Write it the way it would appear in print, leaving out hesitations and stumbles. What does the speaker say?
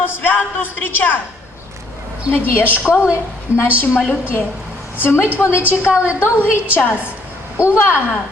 Свято зустрічай! Надія школи — наші малюки. Цю мить вони чекали довгий час. Увага!